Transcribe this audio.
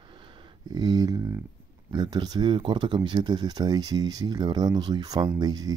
La tercera, cuarta camiseta es esta de AC/DC. La verdad no soy fan de AC/DC.